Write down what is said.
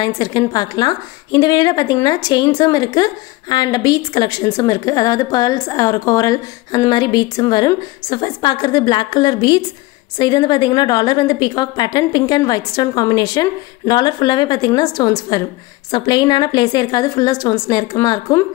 Designs இருக்குன்னு பார்க்கலாம். இந்த வீடியோவில் பார்த்தீங்கன்னா செயின்ஸும் இருக்குது அண்ட் பீட்ஸ் கலெக்ஷன்ஸும் இருக்குது. அதாவது பேர்ல்ஸ் ஒரு கோரல் அந்த மாதிரி பீட்ஸும் வரும். ஸோ ஃபஸ்ட் பார்க்குறது black colour beads. So இது வந்து பார்த்தீங்கன்னா டாலர் வந்து peacock pattern, pink and white stone combination. Dollar ஃபுல்லாகவே பார்த்தீங்கன்னா ஸ்டோன்ஸ் வரும். ஸோ பிளெயினான பிளேஸே இருக்காது, ஃபுல்லாக ஸ்டோன்ஸ் நெருக்கமாக இருக்கும்.